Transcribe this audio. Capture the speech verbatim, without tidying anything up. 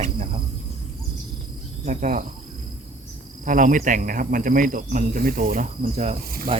นะครับ แล้วก็ ถ้าเราไม่แต่งนะครับ มันจะไม่โตมันจะไม่โตเนาะมันจะใบ